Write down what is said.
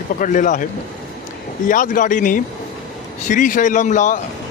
पकडलेला आहे. याच गाडीनी श्रीशैलमला.